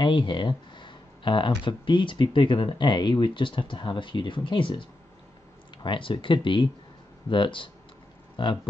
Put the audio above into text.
A here, and for B to be bigger than A, we'd just have to have a few different cases. Right, so it could be that